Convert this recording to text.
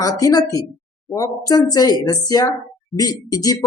હાથી નથી? ઓપ્શન છે રશિયા, બી ઇજિપ્ત.